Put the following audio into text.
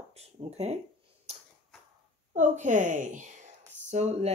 Okay. Okay, so